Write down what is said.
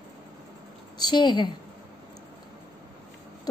6 है।